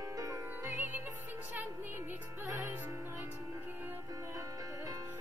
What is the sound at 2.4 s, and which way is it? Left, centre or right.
Music, right.